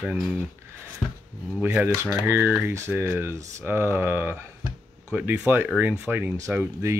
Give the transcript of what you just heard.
And we have this right here. He says, quit deflate or inflating. So the